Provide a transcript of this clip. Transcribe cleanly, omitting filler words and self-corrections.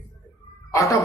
Ata.